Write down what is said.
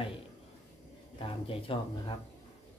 ตามใจชอบนะครับ